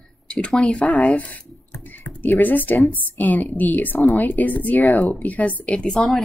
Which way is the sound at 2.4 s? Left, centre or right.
Left.